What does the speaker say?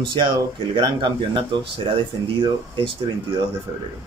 Anunciado que el gran campeonato será defendido este 22 de febrero.